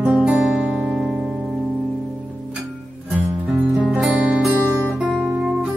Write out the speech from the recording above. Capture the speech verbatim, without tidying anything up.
(no speech)